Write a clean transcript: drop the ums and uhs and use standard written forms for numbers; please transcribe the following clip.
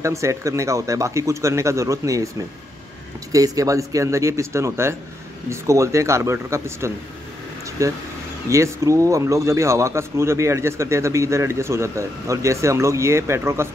Set करने का होता है, बाकी कुछ करने का ज़रूरत नहीं है इसमें, ठीक है। इसके बाद इसके अंदर ये पिस्टन होता है जिसको बोलते हैं कार्बोरेटर का पिस्टन, ठीक है। ये स्क्रू हम लोग जब हवा का स्क्रू जब एडजस्ट करते हैं तभी इधर एडजस्ट हो जाता है, और जैसे हम लोग ये पेट्रोल का।